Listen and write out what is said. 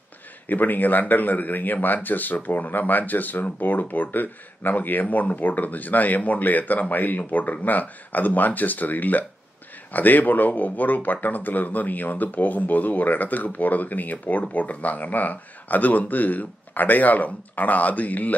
இப்போ நீங்கள் லண்டனில் இருக்கிறீங்க, மான்செஸ்டர் போகணுன்னா மான்செஸ்டர்னு போர்டு போட்டு நமக்கு M1 போட்டிருந்துச்சுன்னா M1ல எத்தனை மைல்னு போட்டிருக்குன்னா அது மான்செஸ்டர் இல்லை. அதே போல் ஒவ்வொரு பட்டணத்துல இருந்தும் நீங்கள் வந்து போகும்போது ஒரு இடத்துக்கு போகிறதுக்கு நீங்கள் போர்டு போட்டிருந்தாங்கன்னா அது வந்து அடையாளம், ஆனால் அது இல்லை.